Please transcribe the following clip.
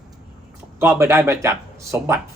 ก็ไม่ได้มาจากสมบัติ